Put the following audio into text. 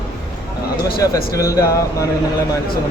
അത് പക്ഷേ ആ ഫെസ്റ്റിവലിന്റെ ആ മാനദണ്ഡങ്ങളെ മാനിച്ച്.